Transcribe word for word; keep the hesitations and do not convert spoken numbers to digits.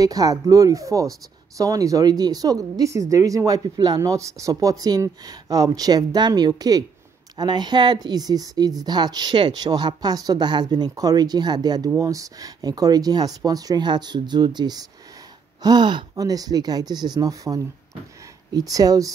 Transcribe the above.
Take her glory first. Someone is already, so this is the reason why people are not supporting um Chef Dammy, okay? And I heard is is it's her church or her pastor that has been encouraging her. They are the ones encouraging her, sponsoring her to do this. Ah, honestly, guys, this is not funny. It tells.